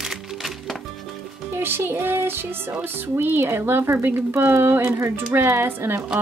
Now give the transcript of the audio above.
Here she is. She's so sweet. I love her big bow and her dress, and I've